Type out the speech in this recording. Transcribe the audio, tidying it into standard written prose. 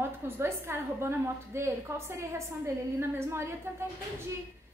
Com os dois caras roubando a moto dele, qual seria a reação dele? Ele na mesma hora ia tentar impedir.